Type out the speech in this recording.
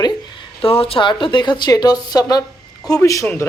তো হচ্ছে আরেকটা দেখাচ্ছি, এটা হচ্ছে আপনার খুবই সুন্দর।